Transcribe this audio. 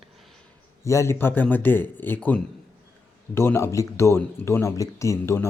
या लिफाफ्यामध्ये एकूण 2/2, 2/3, 2.